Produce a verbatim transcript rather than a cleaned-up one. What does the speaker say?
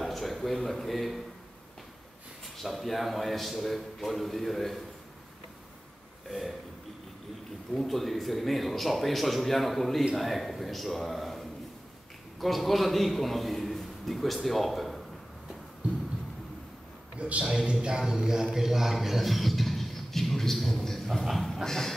Cioè quella che sappiamo essere, voglio dire, eh, il, il, il punto di riferimento. Non so, penso a Giuliano Collina, ecco, penso a... Cosa, cosa dicono di, di queste opere? Io sarei tentato di appellarmi alla volontà di non rispondere.